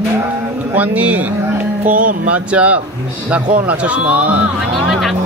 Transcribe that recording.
วันนี้ผมมาจากนครราชสีมา วันนี้มาจาก